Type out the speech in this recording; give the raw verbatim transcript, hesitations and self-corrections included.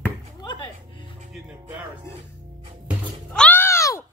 What? I'm getting embarrassed. Oh!